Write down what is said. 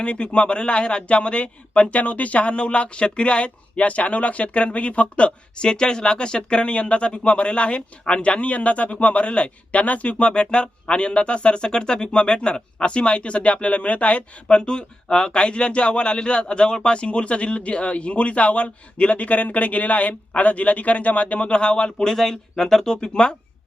पीक विमा भरलेला आहे. राज्यामध्ये 95 ते 96 लाख शेतकरी आहेत. या 96 लाख शेतकऱ्यांपैकी फक्त 46 लाखच शेतकऱ्यांनी यंदाचा पीक विमा भरलेला आहे आणि ज्यांनी यंदाचा पीक विमा भरलेला आहे त्यांनाच पीक विमा भेटणार आणि यंदाचा सरसकटचा पीक विमा भेटणार अशी माहिती सध्या आपल्याला मिळत आहे. परंतु काही जिल्ह्यांचे अहवाल आलेले, जवळपास हिंगोलीचा अहवाल जिल्हाधिकाऱ्यांकडे गेलेला आहे. आता जिल्हाधिकाऱ्यांच्या माध्यमातून हा अहवाल पुढे जाईल, नंतर तो पीक विमा.